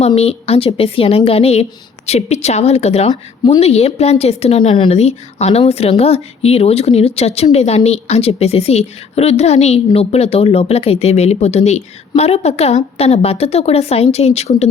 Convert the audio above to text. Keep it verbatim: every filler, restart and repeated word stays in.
Mummy అని చెప్పేసి అనగానే, చెప్పి చావాలి కదరా, ముందు ఏం ప్లాన్ చేస్తున్నాను అన్నది, అనవసరంగా ఈ రోజుకు నేను చచ్చుండేదాన్ని అని చెప్పేసేసి రుద్రాని నొప్పులతో లోపలకైతే వెళ్ళిపోతుంది. మరోపక్క తన భర్తతో కూడా సైన్ చేయించుకుంటుంది.